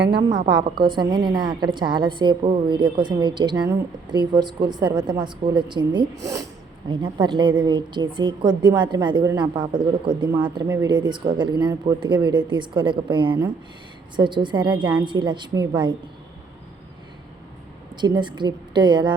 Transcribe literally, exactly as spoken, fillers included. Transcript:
నిజంగా మా పాప కోసమే నేను అక్కడ చాలాసేపు వీడియో కోసం వెయిట్ చేసినాను. Three four schools తర్వాత మా స్కూల్ వచ్చింది. అయినా పర్లేదు, వెయిట్ చేసి కొద్ది మాత్రమే, అది కూడా నా పాపది కూడా కొద్ది మాత్రమే వీడియో తీసుకోగలిగినాను, పూర్తిగా వీడియో తీసుకోలేకపోయాను. సో చూసారా, ఝాన్సీ లక్ష్మీబాయి చిన్న స్క్రిప్ట్ ఎలా.